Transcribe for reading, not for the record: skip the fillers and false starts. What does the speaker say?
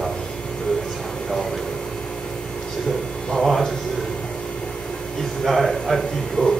就是察觉到那个，其实妈妈就是一直在暗地里为我。